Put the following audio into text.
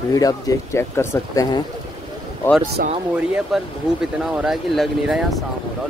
भीड़ आप चेक कर सकते हैं। और शाम हो रही है पर धूप इतना हो रहा है कि लग नहीं रहा यहाँ शाम हो रहा है।